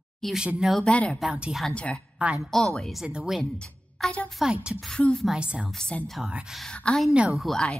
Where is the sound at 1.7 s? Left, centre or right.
Centre.